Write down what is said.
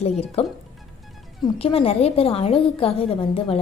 இருக்கும். முக்கியமாக நிறைய பேர் அழகுக்காக இதை வந்து.